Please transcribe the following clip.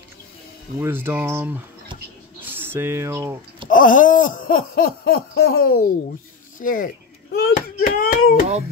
Wisdom. Sail. Oh, shit. Let's go. Love.